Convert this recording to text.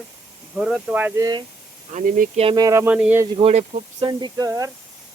भरत वाजे आणि मी कॅमेरामन यश घोडे फुपसंडीकर.